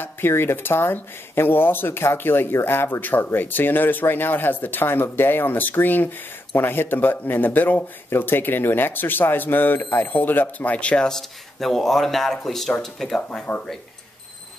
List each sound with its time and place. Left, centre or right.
0.0 s speech: left; by 13.5 s centre